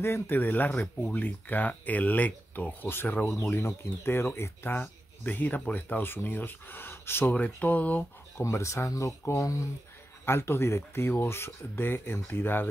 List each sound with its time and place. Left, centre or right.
0.0 s speech: left
3.6 s speech: left
8.4 s speech: left
10.2 s speech: left